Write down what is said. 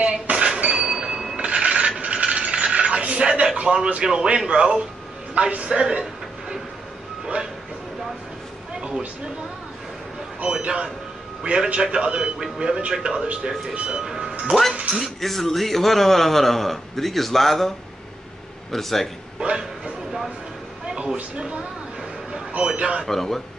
I said that Quan was gonna win, bro. I said it. What? Oh, it's oh, Don. We haven't checked the other. We haven't checked the other staircase though. What? Hold on. Did he just lie though? Wait a second. What? Oh, it's oh, Don. Hold on, what?